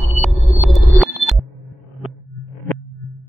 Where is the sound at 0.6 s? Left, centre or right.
Centre.